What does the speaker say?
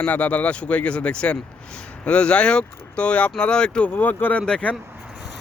না, দাদারা শুকিয়ে গেছে দেখছেন। তো যাই হোক, তো আপনারাও একটু উপভোগ করেন, দেখেন।